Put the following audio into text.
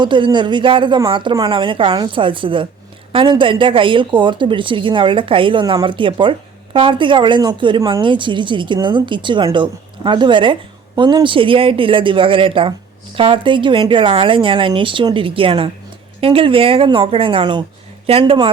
മുഖത്തൊരു നിർവികാരത മാത്രമാണ് അവന് കാണാൻ സാധിച്ചത്. അനു തന്റെ കയ്യിൽ കോർത്ത് പിടിച്ചിരിക്കുന്ന അവളുടെ കയ്യിലൊന്ന് അമർത്തിയപ്പോൾ കാർത്തിക് അവളെ നോക്കി ഒരു മങ്ങിയ ചിരി ചിരിക്കുന്നതും കിച്ചു കണ്ടു. അതുവരെ ഒന്നും ശരിയായിട്ടില്ല ദിവാകരേട്ടാ. കാർത്തികയ്ക്ക് വേണ്ടിയുള്ള ആളെ ഞാൻ അന്വേഷിച്ചുകൊണ്ടിരിക്കുകയാണ്. എങ്കിൽ വേഗം നോക്കണേ നാണു. 2 മാസം.